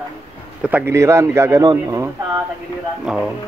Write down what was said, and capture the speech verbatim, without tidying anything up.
Sa tagiliran, gaganon. Oo. Sa tagiliran. Oo.